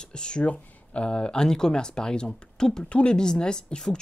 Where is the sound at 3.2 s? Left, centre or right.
Centre.